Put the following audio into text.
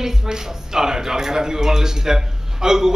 Miss Roussos. Oh no, darling, I don't think we want to listen to that.